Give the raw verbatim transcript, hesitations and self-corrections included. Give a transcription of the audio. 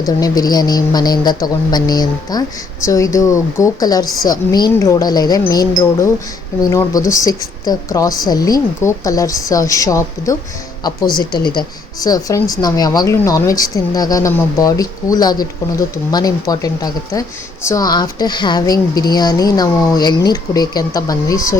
ದೊಣ್ಣೆ ಬಿರಿಯಾನಿ ಮನೆಯಿಂದ ತೊಗೊಂಡು ಬನ್ನಿ ಅಂತ. ಸೊ ಇದು ಗೋ ಕಲರ್ಸ್ ಮೇನ್ ರೋಡಲ್ಲೇ ಇದೆ. ಮೇನ್ ರೋಡು ನಿಮಗೆ ನೋಡ್ಬೋದು, ಸಿಕ್ಸ್ತ್ ಕ್ರಾಸಲ್ಲಿ ಗೋ ಕಲರ್ಸ್ ಶಾಪ್ದು ಅಪೋಸಿಟಲ್ಲಿದೆ. ಸೊ ಫ್ರೆಂಡ್ಸ್, ನಾವು ಯಾವಾಗಲೂ ನಾನ್ ವೆಜ್ ತಿಂದಾಗ ನಮ್ಮ ಬಾಡಿ ಕೂಲಾಗಿ ಇಟ್ಕೊಳೋದು ತುಂಬಾ ಇಂಪಾರ್ಟೆಂಟ್ ಆಗುತ್ತೆ. So after having biryani ನಾವು ಎಳ್ನೀರು ಕುಡಿಯೋಕ್ಕೆ ಅಂತ ಬಂದ್ವಿ. ಸೊ.